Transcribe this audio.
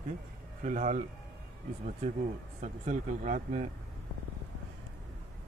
फिलहाल इस बच्चे को सकुशल कल रात में।